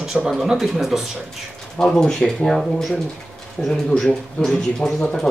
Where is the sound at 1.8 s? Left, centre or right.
Centre.